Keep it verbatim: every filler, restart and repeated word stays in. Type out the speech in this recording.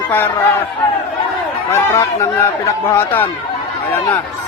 Fire, uh, fire truck ng uh, pinagbuhatan. Ayan na.